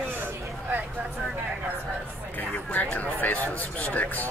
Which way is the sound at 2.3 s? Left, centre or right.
Left.